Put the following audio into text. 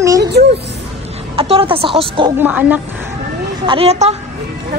Juice. Ato ra ta sa Costco ugma, anak. Ari na ta.